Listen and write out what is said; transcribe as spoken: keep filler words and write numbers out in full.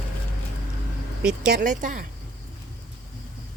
ปิดแก๊สเลยจ้า